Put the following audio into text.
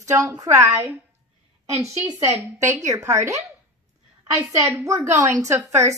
Don't cry. And she said, beg your pardon? I said, we're going to First.